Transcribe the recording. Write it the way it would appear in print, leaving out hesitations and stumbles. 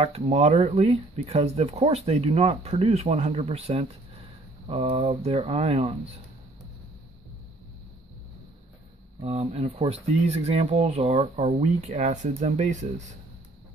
Moderately because, of course, they do not produce 100% of their ions. And of course, these examples are weak acids and bases.